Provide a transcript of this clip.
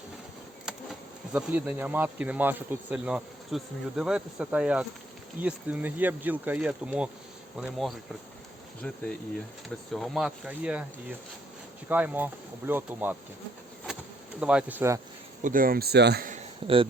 Запліднення матки, нема що тут сильно цю сім'ю дивитися, та як їсти в них є, бджілка є, тому вони можуть жити і без цього. Матка є, і чекаємо обльоту матки. Давайте ще подивимося.